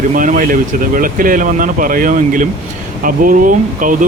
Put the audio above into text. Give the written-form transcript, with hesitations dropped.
വരുമാനമായി ലഭിച്ചത്. വിളക്ക് ലേലമെന്നാണ് പറയുമെങ്കിലും അപൂർവവും